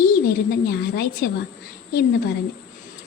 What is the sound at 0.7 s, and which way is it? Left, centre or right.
A woman's voice, left.